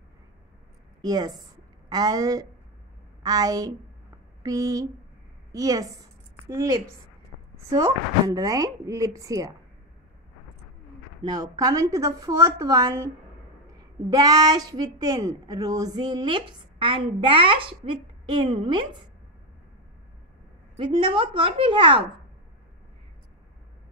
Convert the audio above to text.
S. L I P S. Lips. So underline lips here. Now coming to the fourth one, dash within rosy lips and dash within means within the mouth what we'll have?